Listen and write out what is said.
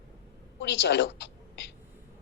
পরিচালক।